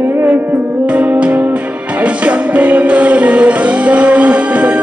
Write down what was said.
Thương. Anh chẳng thể ngờ được đâu.